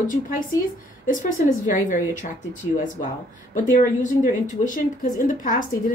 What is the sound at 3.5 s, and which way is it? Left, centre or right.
Speech, left.